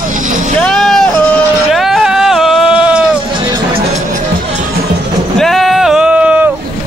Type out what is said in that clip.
जय हो, जय हो, जय हो।